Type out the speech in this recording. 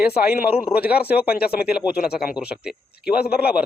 Sine मारून रोजगार सेवक पंचायत समितीला पोहोचवण्याचं काम करू शकते किंवा सदर लाभार्थी.